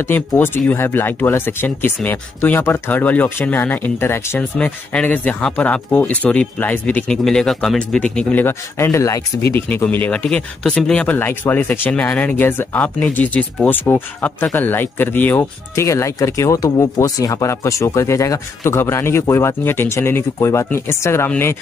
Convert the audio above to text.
हैं post you have liked वाला section किस में है, तो यहाँ पर थर्ड वाली ऑप्शन में आना इंटरैक्शंस में। एंड गाइस यहाँ पर आपको स्टोरी रिप्लाईज भी देखने को मिलेगा, कमेंट्स भी देखने को मिलेगा एंड लाइक्स भी देखने को मिलेगा, ठीक है। तो सिंपली यहाँ पर लाइक्स वाले सेक्शन में आना है। गाइस आपने जिस जिस पोस्ट को अब तक लाइक कर दिए हो, ठीक है, लाइक करके हो, तो वो पोस्ट यहाँ पर आपका शो कर दिया जाएगा। तो घबराने की कोई बात नहीं है, टेंशन लेने की कोई बात नहीं। इंस्टाग्राम ने